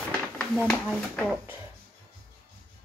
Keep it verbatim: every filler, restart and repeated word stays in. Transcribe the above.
And then I've got